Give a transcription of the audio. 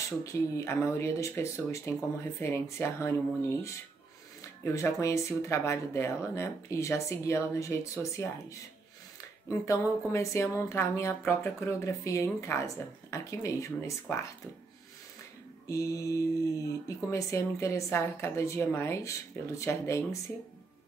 Acho que a maioria das pessoas tem como referência a Rani Muniz. Eu já conheci o trabalho dela, né? E já segui ela nas redes sociais. Então eu comecei a montar a minha própria coreografia em casa, aqui mesmo, nesse quarto. E comecei a me interessar cada dia mais pelo chair dance.